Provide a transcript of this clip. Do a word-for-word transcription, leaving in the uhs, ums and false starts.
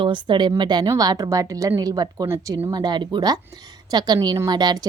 వస్తాడు ఎమ్మటాను వాటర్ బాటిల్లో నీళ్ళు పట్టుకొని వచ్చిండు మా డాడీ కూడా. చక్కగా నేను మా డాడీ.